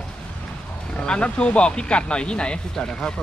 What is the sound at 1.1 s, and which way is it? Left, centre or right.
Speech, left.